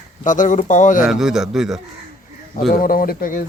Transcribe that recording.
দাঁতের গরু পাওয়া যায় না। হ্যাঁ, দুই দাঁত, দুই দাঁত, দুই দাঁত। আচ্ছা, মোটামুটি প্যাকেজ।